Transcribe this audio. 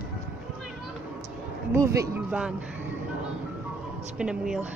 Move it, you van. Spin 'em wheel.